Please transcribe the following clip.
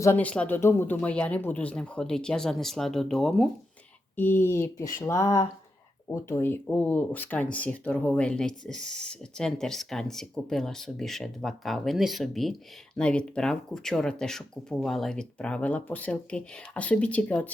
Занесла додому, думаю, я не буду з ним ходити. Я занесла додому і пішла у Скансі, в торговельний центр Скансі. Купила собі ще два кави, не собі, на відправку. Вчора те, що купувала, відправила посилки, а собі тільки оце.